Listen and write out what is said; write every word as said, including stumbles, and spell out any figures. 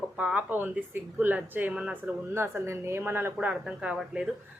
ఒక పాప ఉంది, సిగ్గు లజ్జ ఏమన్నా అసలు ఉందా? అసలు నేను ఏమనాలో కూడా అర్థం కావట్లేదు.